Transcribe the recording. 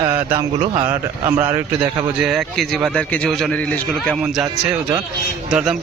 দামগুলো। আর আমরা আরও একটু দেখাবো যে 1 কেজি বা 1.5 কেজি ওজনের ইলিশগুলো কেমন যাচ্ছে ওজন দরদাম।